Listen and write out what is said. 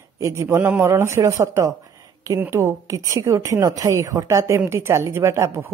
ଏ ଜୀବନ ମରଣଶୀଳ ସତ, କିନ୍ତୁ କିଛି କେଉଁଠି ନଥାଇ ହଠାତ୍ ଏମିତି ଚାଲିଯିବାଟା ବହୁତ।